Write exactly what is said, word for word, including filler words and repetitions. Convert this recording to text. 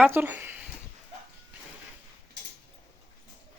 Генератор.